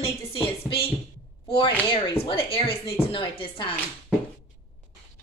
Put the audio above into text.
Need to see and speak for Aries. What do Aries need to know at this time?